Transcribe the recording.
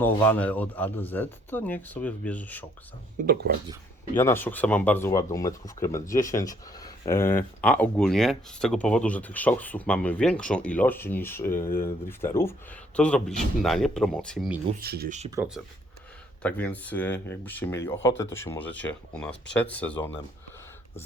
Od A do Z, to niech sobie wybierze Shoxa. Dokładnie. Ja na Shoxa mam bardzo ładną metrówkę 1,10 m, a ogólnie z tego powodu, że tych Shoxów mamy większą ilość niż drifterów, to zrobiliśmy na nie promocję minus 30%. Tak więc jakbyście mieli ochotę, to się możecie u nas przed sezonem.